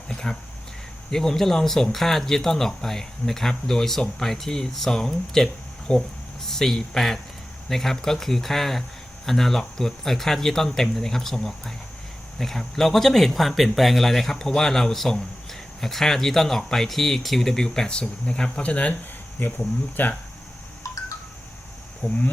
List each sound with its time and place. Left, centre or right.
0.1 s a sound: centre
1.1 s speech: centre
19.4 s speech: left
22.0 s speech: left